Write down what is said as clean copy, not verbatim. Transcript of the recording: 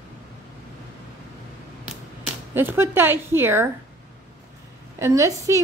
Let's put that here. And let's see